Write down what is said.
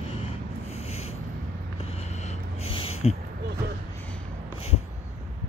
Hello, sir.